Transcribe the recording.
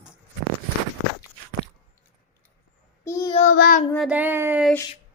প্রিয় বাংলাদেশ।